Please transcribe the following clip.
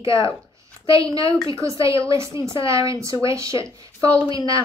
Go. They know because they are listening to their intuition, following their